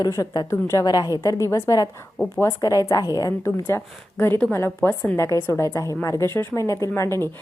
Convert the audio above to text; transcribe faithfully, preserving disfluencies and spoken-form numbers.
करू शकता, तुमच्यावर आहे. तर दिवसभरात उपवास करायचा आहे आणि तुमच्या घरी तुम्हाला उपवास संध्याकाळी सोडायचा आहे. मार्गशीर्ष महिन्यातील मांडणी.